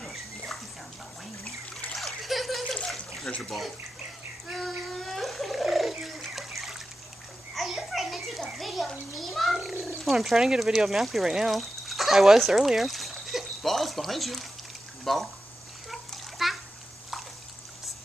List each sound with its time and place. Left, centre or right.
0.0 s dog: centre
2.0 s splash: centre
2.7 s water: centre
3.3 s speech: centre
4.6 s cat: centre
6.2 s trickle: centre
7.5 s children playing: centre
8.5 s a child's voice: centre
15.9 s water: centre